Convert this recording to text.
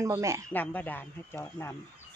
บ่แม่ น้ำบาดาล เฮาเจาะน้ำ